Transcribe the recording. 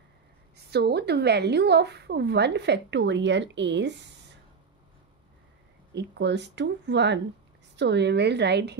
So the value of 1 factorial is equals to 1. So we will write